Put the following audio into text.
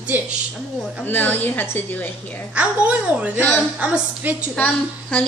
Dish. I'm going. No, you have to do it here. I'm going over there. I'm a spit to Come, honey.